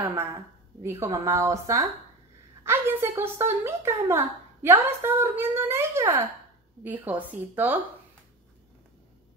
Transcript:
Cama, dijo mamá osa. Alguien se acostó en mi cama y ahora está durmiendo en ella, dijo Osito.